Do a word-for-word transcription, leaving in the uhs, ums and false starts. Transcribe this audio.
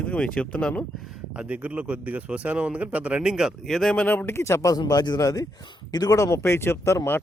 మేము చెప్తున్నాను. ఆ దగ్గరలో కొద్దిగా శ్మశానం ఉంది కానీ పెద్ద రన్నింగ్ కాదు. ఏదేమైనప్పటికీ చెప్పాల్సిన బాధ్యత నాది. ఇది కూడా ముప్పై ఐదు చెప్తారు.